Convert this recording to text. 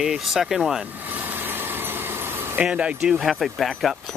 Second one. And I do have a backup